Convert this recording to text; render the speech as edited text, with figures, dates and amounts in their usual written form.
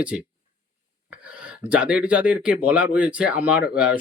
যাদের যাদেরকে বলা রয়েছে আমার।